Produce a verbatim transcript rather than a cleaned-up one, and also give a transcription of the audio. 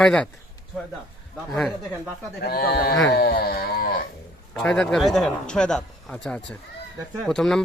ছয় দাঁত। ছয় দাঁত। দাঁতটা হ্যাঁ। দেখেন, দাঁতটা দেখে দিতে হবে। হ্যাঁ, ছয় দাঁত গাভী। এই দেখেন, ছয় দাঁত। আচ্ছা আচ্ছা। দেখছেন? প্রথম নাম্বার।